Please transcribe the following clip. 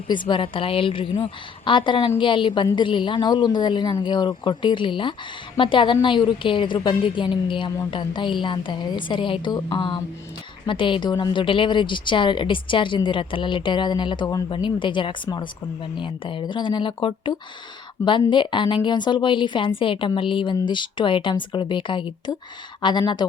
Rupees ಬರುತ್ತಲ್ಲ ಎಲ್ರಿಗೂ, ಆ ಥರ ನನಗೆ ಅಲ್ಲಿ ಬಂದಿರಲಿಲ್ಲ. ನವಲಗುಂದದಲ್ಲಿ ನನಗೆ ಅವರು ಕೊಟ್ಟಿರಲಿಲ್ಲ. ಮತ್ತು ಅದನ್ನು ಇವರು ಕೇಳಿದರು, ಬಂದಿದೆಯಾ ನಿಮಗೆ ಅಮೌಂಟ್ ಅಂತ. ಇಲ್ಲ ಅಂತ ಹೇಳಿದೆ. ಸರಿ ಆಯಿತು, ಮತ್ತು ಇದು ನಮ್ಮದು ಡೆಲಿವರಿ ಡಿಸ್ಚಾರ್ಜಿಂದ ಇರುತ್ತಲ್ಲ ಲೆಟರ್, ಅದನ್ನೆಲ್ಲ ತೊಗೊಂಡು ಬನ್ನಿ ಮತ್ತು ಜೆರಾಕ್ಸ್ ಮಾಡಿಸ್ಕೊಂಡು ಬನ್ನಿ ಅಂತ ಹೇಳಿದರು. ಅದನ್ನೆಲ್ಲ ಕೊಟ್ಟು ಬಂದೆ. ನನಗೆ ಒಂದು ಸ್ವಲ್ಪ ಇಲ್ಲಿ ಫ್ಯಾನ್ಸಿ ಐಟಮಲ್ಲಿ ಒಂದಿಷ್ಟು ಐಟಮ್ಸ್ಗಳು ಬೇಕಾಗಿತ್ತು, ಅದನ್ನು.